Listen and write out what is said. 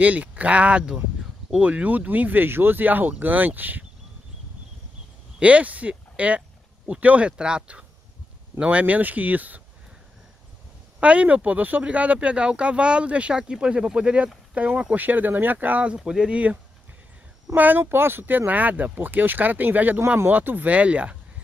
Delicado, olhudo, invejoso e arrogante. Esse é o teu retrato. Não é menos que isso. Aí, meu povo, eu sou obrigado a pegar o cavalo, deixar aqui, por exemplo, eu poderia ter uma cocheira dentro da minha casa, poderia. Mas não posso ter nada, porque os caras têm inveja de uma moto velha.